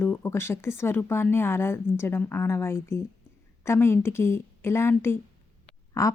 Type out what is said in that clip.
ఒక శక్తి స్వరూపాన్ని ఆరాధించడం ఆనవాయితీ. తమ ఇంటికి ఎలాంటి.